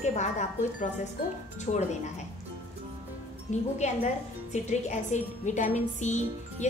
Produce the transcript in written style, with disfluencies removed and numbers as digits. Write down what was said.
के बाद आपको इस प्रोसेस को छोड़ देना है। नींबू के अंदर citric acid, vitamin C, ये